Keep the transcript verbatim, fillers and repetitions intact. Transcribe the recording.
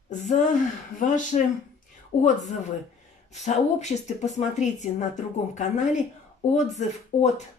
За ваши отзывы в сообществе. Посмотрите на другом канале отзыв от